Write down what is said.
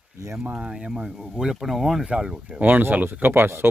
એમાં ઓલે પણ વણ ચાલુ છે. વણ ચાલુ છે, કપાસ.